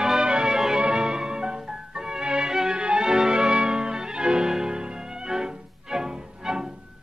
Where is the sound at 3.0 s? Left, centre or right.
Centre.